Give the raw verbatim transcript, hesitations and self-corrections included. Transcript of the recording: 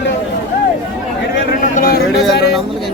ఏడు వేల రెండు వందలు. ఏడు వేల రెండు వందలకి.